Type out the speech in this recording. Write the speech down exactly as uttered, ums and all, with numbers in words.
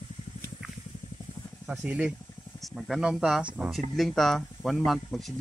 Sa sili. Magtanom ta, magsidling ta, one month magsidling.